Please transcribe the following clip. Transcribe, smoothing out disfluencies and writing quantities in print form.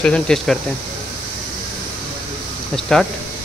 Test करते हैं। Start.